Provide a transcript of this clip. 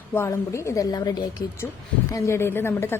വാളംപുളി ഇതെല്ലാം റെഡിയാക്കി വെച്ചു. അതിന്റെ ഇടയിൽ നമ്മുടെ